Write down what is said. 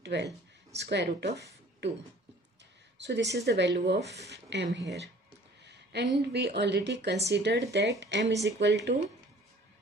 12, square root of 2. So this is the value of m here, and we already considered that m is equal to